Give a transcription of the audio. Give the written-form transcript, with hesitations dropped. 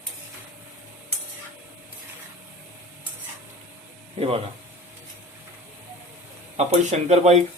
हे बघा, आपण शंकरपाळी.